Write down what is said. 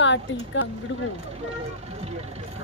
കാട്ടിലേക്ക് അങ്ങോട്ട് പോകും.